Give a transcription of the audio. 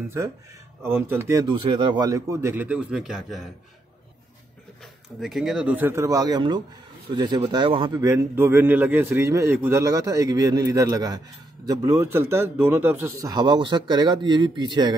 है। अब हम चलते हैं दूसरे तरफ वाले को देख लेते हैं उसमें क्या क्या है। देखेंगे तो दूसरे तरफ आ गए हम लोग। तो जैसे बताया वहाँ पे दो वेन लगे सीरीज में, एक उधर लगा था, एक वेन इधर लगा है। जब ब्लोअर चलता है दोनों तरफ से हवा को सक करेगा तो ये भी पीछे आएगा।